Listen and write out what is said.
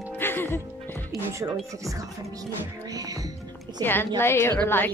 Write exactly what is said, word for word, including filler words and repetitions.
You should always take a scarf and a bikini everywhere. Yeah, and lay or like.